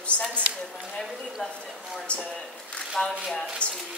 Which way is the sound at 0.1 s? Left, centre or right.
Left.